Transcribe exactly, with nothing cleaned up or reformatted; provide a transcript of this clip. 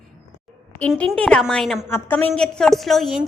ఇంటింటి రామాయణం అప్కమింగ్ ఎపిసోడ్స్లో ఏం